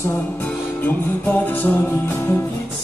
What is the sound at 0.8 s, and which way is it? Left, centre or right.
Music, left.